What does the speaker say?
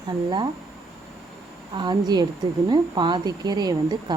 நல்லா ஆஞ்சி எடுத்துக்கின்னு பாதி கீரையை வந்து.